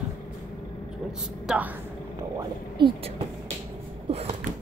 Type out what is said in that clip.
Too much stuff. I don't want to eat.